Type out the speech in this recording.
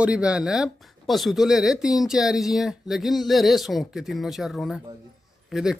और बैल है, पशु तो ले रहे तीन चार ही जी हैं, लेकिन ले रहे शौक के तीनों चारों ने। ये देख।